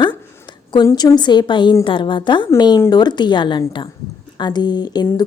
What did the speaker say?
కొంచెం సేపు అయిన తర్వాత మెయిన్ డోర్ తీయాలంట. అది ఎందుకు?